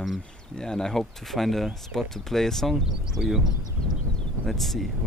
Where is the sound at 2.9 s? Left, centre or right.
Centre.